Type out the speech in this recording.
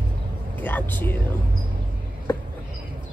Got you.